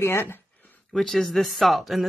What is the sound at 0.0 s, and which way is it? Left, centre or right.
Speech, left.